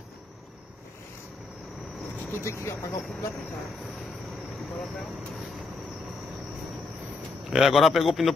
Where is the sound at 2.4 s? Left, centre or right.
Left.